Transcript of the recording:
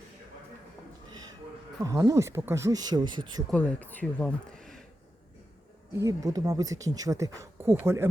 Ага, ну ось покажу ще ось цю колекцію вам. І буду, мабуть, закінчувати. Кухоль.